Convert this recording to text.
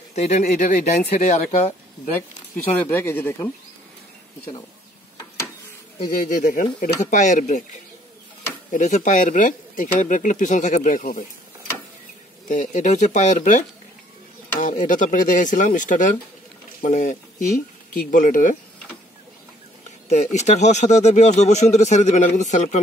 তো এটার এই ডাইন সাইডে আরেকটা ব্রেক, পিছনের ব্রেক, এই যে দেখুন নিচে নাও, এই যে দেখেন, এটা হচ্ছে পায়ের ব্রেক, এটা হচ্ছে পায়ের ব্রেক। এখানে ব্রেক করলে পিছনে থাকা ব্রেক হবে। তো এটা হচ্ছে পায়ের ব্রেক। আর এটা তো আপনাকে দেখাইছিলাম স্টার্টার, মানে কিক বলে এটারে। তো স্টার্ট হওয়ার সাথে সাথে ভিউয়ার্স অবশ্যই কিন্তু এটা ছেড়ে দিবেন, আর কিন্তু সেলফটা।